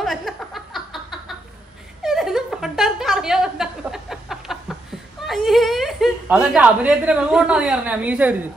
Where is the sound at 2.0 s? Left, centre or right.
Centre.